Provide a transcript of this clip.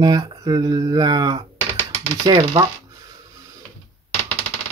La riserva.